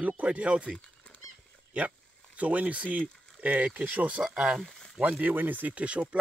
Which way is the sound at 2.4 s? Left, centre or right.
Right.